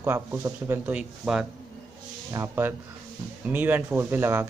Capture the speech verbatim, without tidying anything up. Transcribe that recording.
को आपको सबसे पहले तो एक बार यहाँ पर मी बैंड फोर पे लगा।